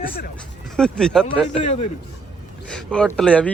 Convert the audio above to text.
Hotel ഞാൻ.